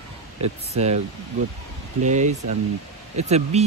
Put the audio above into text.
It's a good place and it's a